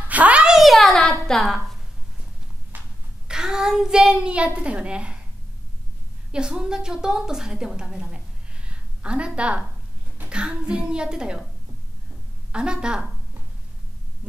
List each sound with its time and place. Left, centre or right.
0.1 s a sound: centre
0.6 s a child's voice: centre
3.3 s child singing: centre
6.3 s a woman's voice: centre
10.3 s child singing: centre
12.5 s child singing: centre